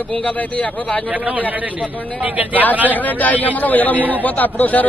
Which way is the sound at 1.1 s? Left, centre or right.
Right.